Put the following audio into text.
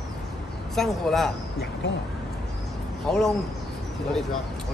上火了，牙痛，喉咙。去哪里去啊？